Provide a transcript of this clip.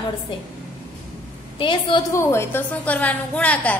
મળશે તે શોધવું હોય તો શું કરવાનું? ગુણાકાર.